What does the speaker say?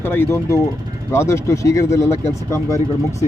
ಇದೊಂದು ಆದಷ್ಟು ಶೀಘ್ರದಲ್ಲೆಲ್ಲ ಕೆಲಸ ಕಾಮಗಾರಿಗಳು ಮುಗಿಸಿ.